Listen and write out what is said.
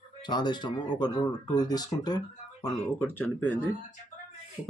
చాలా ఇష్టము. ఒక టూ తీసుకుంటే ఒకటి చనిపోయింది.